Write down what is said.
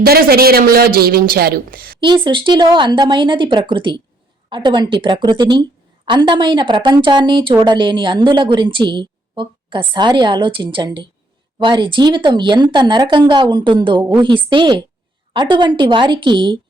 ఇద్దరు శరీరంలో జీవించారు. ఈ సృష్టిలో అందమైనది ప్రకృతి. అటువంటి ప్రకృతిని, అందమైన ప్రపంచాన్ని చూడలేని అంధుల గురించి ఒక్కసారి ఆలోచించండి. వారి జీవితం ఎంత నరకంగా ఉంటుందో ఊహిస్తే అటువంటి వారికి.